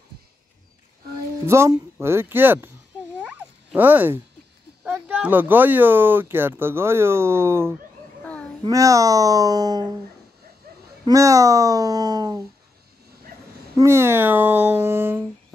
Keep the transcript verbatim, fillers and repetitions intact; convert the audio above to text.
Jump है CAT है। ल गयो क्याट त गयो। म्याउ म्याउ म्याउ।